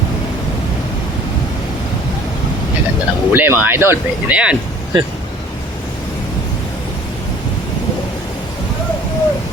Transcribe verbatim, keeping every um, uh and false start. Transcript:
Ganda ng huli mga idol, pwede na yan.